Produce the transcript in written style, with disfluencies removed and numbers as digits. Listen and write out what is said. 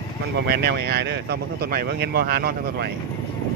มันบ่แม่นแนวง่ายๆเด้อ ส่องเบิ่งเทิงต้นไม้เบิ่ง เห็นบ่ หานอนเทิงต้นไม้